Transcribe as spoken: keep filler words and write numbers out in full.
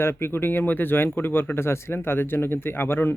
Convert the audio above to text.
যারা পিকোটিংয়ের মধ্যে জয়েন কোটি বোরকাটা চাচ্ছিলেন, তাদের জন্য কিন্তু আবারও।